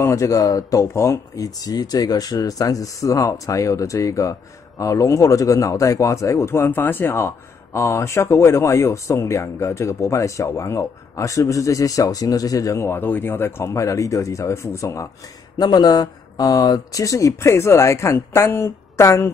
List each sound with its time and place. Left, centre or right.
0.0 s speech: left
13.7 s speech: left
15.5 s speech: left